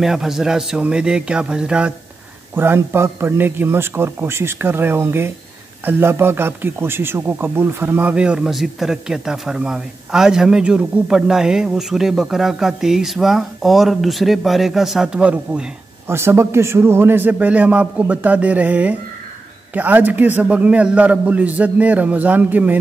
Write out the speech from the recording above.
मैं आप हज़रात से उम्मीद है कि आप हज़रात कुरान पाक पढ़ने की मश्क और कोशिश कर रहे होंगे। अल्लाह पाक आपकी कोशिशों को कबूल फरमावे और मज़ीद तरक्की अता फरमावे। आज हमें जो रुकू पढ़ना है वो सूरह बकरा का 23वां और दूसरे पारे का 7वां रुकू है। और सबक के शुरू होने से पहले हम आपको बता दे रहे हैं कि आज के सबक में अल्लाह रब्बुल इज़्ज़त ने रमज़ान के महीने।